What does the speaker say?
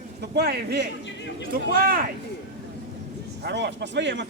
Ступай, Евгений! Ступай! Хорош, по своей, Макар.